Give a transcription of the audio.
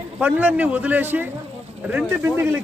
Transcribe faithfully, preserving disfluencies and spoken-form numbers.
పనులన్నీ వదిలేసి రెండు బిందెలు.